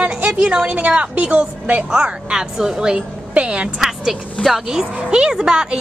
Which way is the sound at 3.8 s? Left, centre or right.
Centre.